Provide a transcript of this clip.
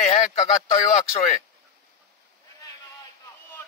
Henkka katto juoksui.